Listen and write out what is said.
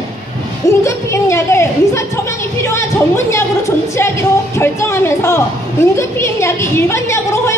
응급피임약을 의사 처방이 필요한 전문약으로 존치하기로 결정하면서 응급피임약이 일반약으로